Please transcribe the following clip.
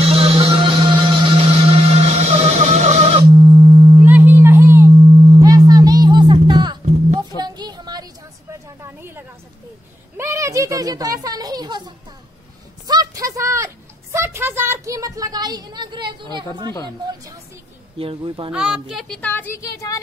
नहीं नहीं, ऐसा नहीं हो सकता। वो फिरंगी हमारी झांसी पर झंडा नहीं लगा सकते। मेरे जीते जी तो ऐसा नहीं हो सकता। 60,000 कीमत लगाई इन अंग्रेजों ने हमारी अनमोल झांसी की। आपके पिताजी के जाने।